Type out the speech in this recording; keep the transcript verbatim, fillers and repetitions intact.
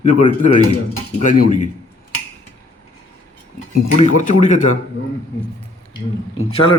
ഇത് കഴി- ഇത് കഴിക്കും, കഞ്ഞി കുടിക്കും. കുടി, കുറച്ച് കുടിക്കച്ചാ. ശാല.